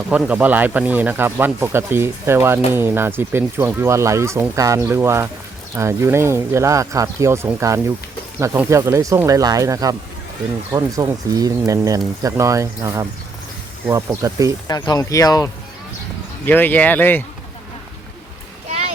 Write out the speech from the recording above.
คนกับบ่หลายปานนี้นะครับ วันปกติแต่ว่านี่น่าสิเป็นช่วงที่ว่าไหลสงกรานต์หรือว่า อยู่ในเวลาขาบเที่ยวสงกรานต์อยู่นักท่องเที่ยวก็เลยส่งหลาย ๆ นะครับ เป็นคนส่งสีแน่นๆจักหน่อยนะครับ กว่าปกตินักท่องเที่ยว เยอะแยะเลย